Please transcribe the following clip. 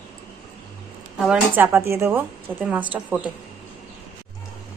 আবার আমি চাপা দিয়ে দেবো যাতে মাছটা ফোটে।